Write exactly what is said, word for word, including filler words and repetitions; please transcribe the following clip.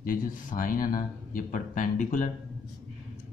ये जो साइन है ना, ये परपेंडिकुलर।